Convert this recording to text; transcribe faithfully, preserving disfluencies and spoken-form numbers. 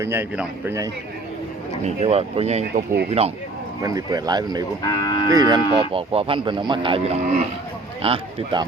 ตัวใหญ่พี่น้องตัวใหญ่ นี่คือว่าตัวใหญ่ตัวผู้พี่น้องเพิ่นสิเปิดไลฟ์เป็นไหนบุนี่แม่นพอปอกพอพันธุ์เพิ่นเอามาขายพี่น้อง อ่ะติดตาม